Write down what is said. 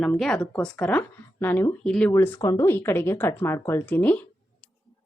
ನಮಗೆ, ಅದಕ್ಕೋಸ್ಕರ ನಾನು ಇಲ್ಲಿ ಉಳಿಸ್ಕೊಂಡು ಈ ಕಡೆಗೆ ಕಟ್ ಮಾಡ್ಕೊಳ್ತೀನಿ.